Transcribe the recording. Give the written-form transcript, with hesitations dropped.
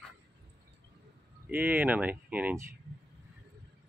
اینه نی، اینجی.